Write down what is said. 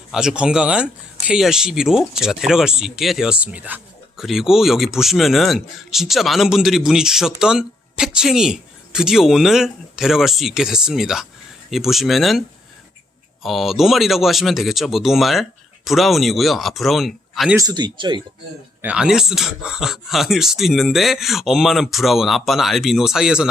아주 건강한 KR12로 제가 데려갈 수 있게 되었습니다. 그리고 여기 보시면은 진짜 많은 분들이 문의 주셨던 팩챙이 드디어 오늘 데려갈 수 있게 됐습니다. 이 보시면은 노멀이라고 하시면 되겠죠. 뭐 노멀 브라운이고요. 아, 브라운 아닐 수도 있죠, 이거. 네, 아닐 수도 있는데 엄마는 브라운, 아빠는 알비노 사이에서.